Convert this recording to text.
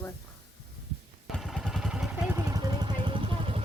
नाही, काही घ्यायचं नाही, काही नाही, चालेल.